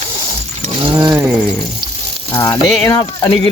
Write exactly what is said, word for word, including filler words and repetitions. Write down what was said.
เฮ้ย อ่าเละนะครับ อันนี้คือ